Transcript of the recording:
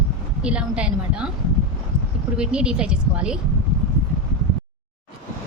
ఇలా ఉంటాయన్నమాట. ఇప్పుడు వీటిని డీప్ ఫ్రై చేసుకోవాలి.